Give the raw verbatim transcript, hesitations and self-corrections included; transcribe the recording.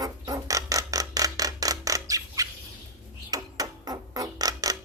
(no speech)